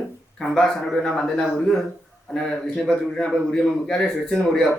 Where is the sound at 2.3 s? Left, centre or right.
Centre.